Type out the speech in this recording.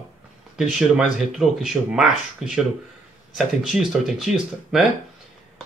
Aquele cheiro mais retrô, aquele cheiro macho, aquele cheiro setentista, oitentista, né?